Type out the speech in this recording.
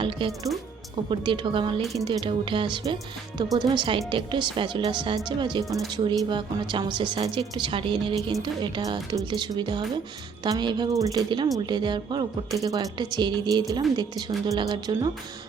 হালকা একটু ওপর দিয়ে ঠোকা মারলেই কিন্তু এটা উঠে আসবে। তো প্রথমে সাইডটা একটু স্প্যাচুলার সাহায্যে বা যে কোনো ছুরি বা কোনো চামচের সাহায্যে একটু ছাড়িয়ে নিলে কিন্তু এটা তুলতে সুবিধা হবে। তো আমি এইভাবে উল্টে দিলাম। উল্টে দেওয়ার পর উপর থেকে কয়েকটা চেরি দিয়ে দিলাম দেখতে সুন্দর লাগার জন্য।